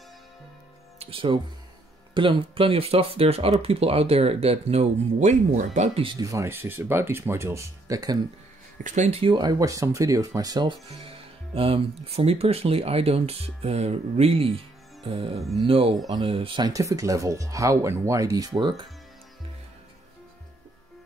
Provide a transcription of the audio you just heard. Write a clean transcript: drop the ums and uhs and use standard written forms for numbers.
So plenty of stuff. There's other people out there that know way more about these devices, about these modules, that can explain to you. I watched some videos myself. For me personally, I don't really know on a scientific level how and why these work.